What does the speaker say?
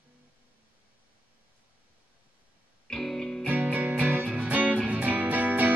(no speech)